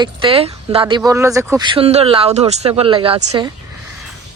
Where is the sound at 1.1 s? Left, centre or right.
Centre.